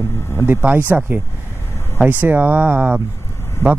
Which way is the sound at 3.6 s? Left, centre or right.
Left.